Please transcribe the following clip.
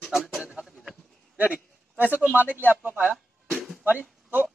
सामने पहले दिखाते इधर रेडी। तो ऐसे को मारने के लिए आपको आया मारिए तो।